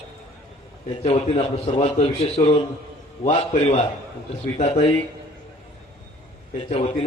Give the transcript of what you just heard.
यांच्या वतीनं आपलं सर्वांचं, विशेष करून वाघ परिवार, आमच्या स्मिताताई यांच्या वतीने.